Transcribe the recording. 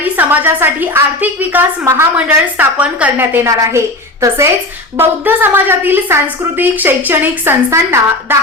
समाजासाठी आर्थिक विकास महामंडळ स्थापन करण्यात येणार आहे. तसेच बौद्ध समाजातील सांस्कृतिक, शैक्षणिक संस्थांना 10